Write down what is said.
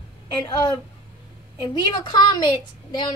And leave a comment down.